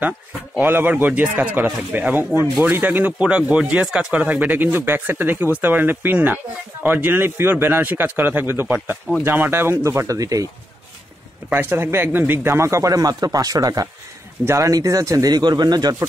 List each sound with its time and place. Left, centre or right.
0.6 s speech: right
11.5 s speech: right
14.4 s speech: right
14.7 s speech: right
15.3 s speech: right